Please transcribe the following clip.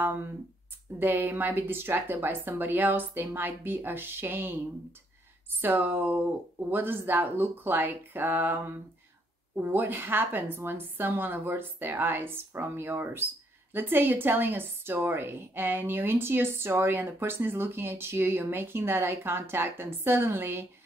They might be distracted by somebody else. They might be ashamed. So what does that look like? What happens when someone averts their eyes from yours? Let's say you're telling a story and you're into your story and the person is looking at you, you're making that eye contact, and suddenly